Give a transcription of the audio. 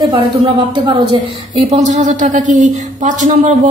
পারে তোমরা ভাবতে পারো যে এই 50,000 টাকা কি এই 5 নম্বর।